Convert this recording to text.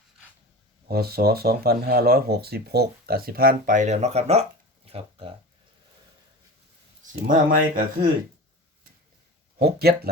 พ.ศ. 2566 ก็สิผ่านไปแล้วเนาะครับเนาะ ครับ ก็สิมาใหม่ก็คือ 67